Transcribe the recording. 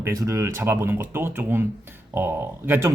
매수를 잡아보는 것도 조금 그러니까 좀.